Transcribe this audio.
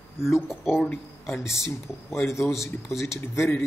Look old and simple, while those deposited very